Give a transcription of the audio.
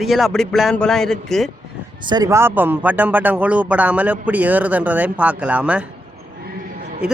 தெரியல, அப்படி பிளான் போலாம் இருக்குது. சரி பார்ப்போம், பட்டம் பட்டம் கொழுவுப்படாமல் எப்படி ஏறுதுன்றதையும் பார்க்கலாமா. இது.